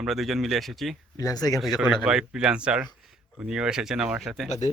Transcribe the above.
আমরা দুজন মিলে এসেছি। শরীফ ভাই ফ্রিল্যান্সার, উনিও এসেছেন আমার সাথে।